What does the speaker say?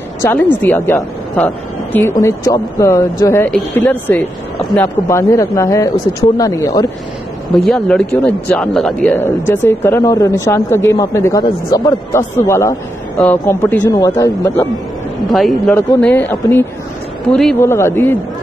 Challenge दिया गया था कि उन्हें चौप जो है एक पिलर से अपने आप को बांधे रखना है, उसे छोड़ना नहीं है। और भैया लड़कियों ने जान लगा दिया है। जैसे करण और निशांत का गेम आपने देखा था, जबरदस्त वाला कंपटीशन हुआ था। मतलब भाई लड़कों ने अपनी पूरी वो लगा दी।